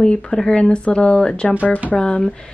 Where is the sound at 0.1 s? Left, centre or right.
Centre.